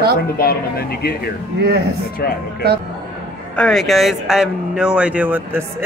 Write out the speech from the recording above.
From the bottom and then you get here. Yes. That's right. Okay. All right, guys, I have no idea what this